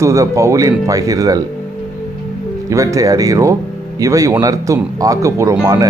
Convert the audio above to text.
தூத பவுலின் பகிர்தல் இவற்றை அறிகிறோம். இவை உணர்த்தும் ஆக்கப்பூர்வமான